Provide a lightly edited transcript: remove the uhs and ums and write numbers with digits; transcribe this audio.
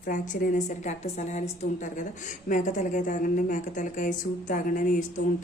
Fracture అయినా సరే doctor సలహాలు ఇస్తూ ఉంటారు కదా, మేక తలకాయ తాగండి, మేక తలకాయ సూప్ తాగండి అని ఇస్తూ ఉంటారు.